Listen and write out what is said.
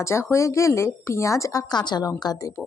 ভাজা হয়ে গেলে পেঁয়াজ আর কাঁচা লঙ্কা দেব।